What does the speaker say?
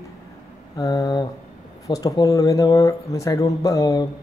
First of all, whenever means I don't